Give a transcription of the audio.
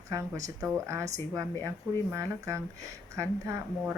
Pacchato āsi vāme aṅgulimālakaṃ. Khandhamoraparittañca.